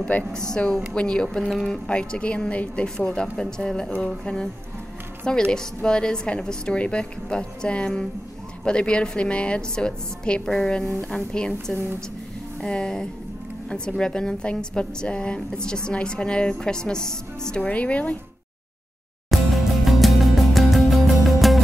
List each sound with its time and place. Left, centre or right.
0.3 s speech: centre
10.4 s speech: centre
11.7 s speech: left
17.6 s speech: left
19.3 s music: centre